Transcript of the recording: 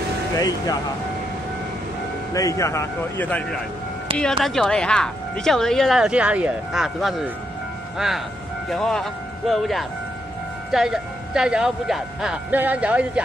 勒一下他，勒一下他，说1239去哪里？ 1239嘞哈！你像我的1239去哪里了？啊，什么子？啊，讲话啊，我也不讲，叫你讲话不讲啊，没有让你讲话一直讲。